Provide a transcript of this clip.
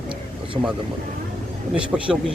असं माझं मत आहे. निष्पक्ष चौकशी.